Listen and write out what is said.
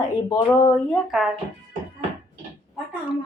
এই বড় ইয়া কার? পাটা।